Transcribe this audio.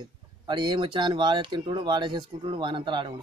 వాడు ఏం వచ్చినా అని వాడే తింటుడు, వాడే చేసుకుంటుడు, వానంతా ఆడే.